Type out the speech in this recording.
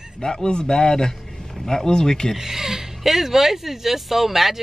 That was bad. That was wicked. His voice is just so magical.